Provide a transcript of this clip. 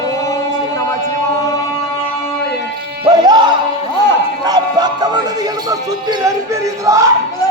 ஓம் நம சிவாய. பையா, நான் பக்கம் வந்தது என்னமோ சுத்தி நெருப்பு எரியுதுடா.